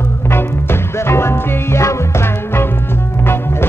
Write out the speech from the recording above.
That one day I would find you.